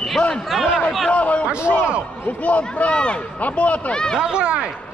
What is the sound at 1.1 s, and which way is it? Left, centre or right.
Speech, left.